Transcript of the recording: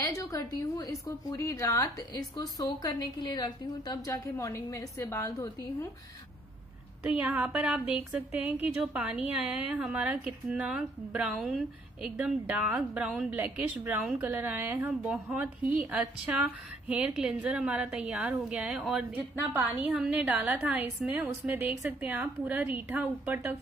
मैं जो करती हूँ इसको पूरी रात इसको सोक करने के लिए रखती हूँ, तब जाके मॉर्निंग में इससे बाल धोती हूँ। तो यहाँ पर आप देख सकते हैं कि जो पानी आया है हमारा कितना ब्राउन, एकदम dark brown, blackish brown colour आया है। बहुत ही अच्छा हेयर क्लेंजर हमारा तैयार हो गया है। और जितना पानी हमने डाला था इसमें, उसमें देख सकते हैं आप पूरा रीठा ऊपर तक।